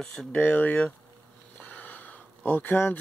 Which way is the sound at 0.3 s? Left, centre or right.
Left.